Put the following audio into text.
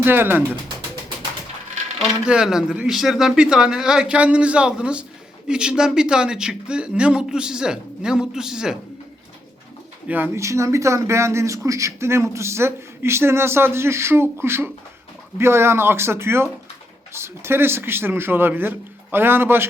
Değerlendirin. Alın değerlendirin. İçlerinden bir tane kendiniz aldınız. İçinden bir tane çıktı. Ne mutlu size. Ne mutlu size. Yani içinden bir tane beğendiğiniz kuş çıktı. Ne mutlu size. İçlerinden sadece şu kuşu bir ayağını aksatıyor. Tele sıkıştırmış olabilir. Ayağını başka